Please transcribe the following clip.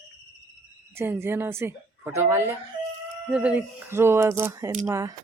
જેન જેનો છે. ફોટો પાડ લે. જે પેલી રોવા તો એની માં.